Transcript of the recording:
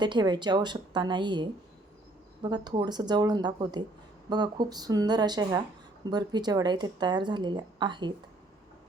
ते ठेवायची आवश्यकता नाही आहे. बघा, थोडंसं जवळून दाखवते. बघा, खूप सुंदर अशा ह्या बर्फीच्या वड्या इथे तयार झालेल्या आहेत.